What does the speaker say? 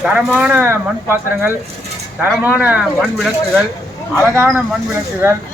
தரமான மண் பாத்திரங்கள், தரமான மண் விளக்குகள், அழகான மண் விளக்குகள்.